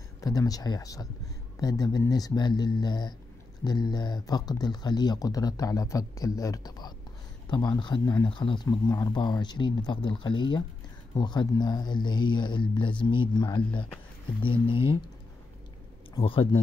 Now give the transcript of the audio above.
فده مش هيحصل. فده بالنسبة للفقد الخلية قدرتها على فك الارتباط. طبعا خدنا إحنا خلاص مجموعة 24 لفقد الخلية، وخدنا اللي هي البلازميد مع ال DNA، وخدنا.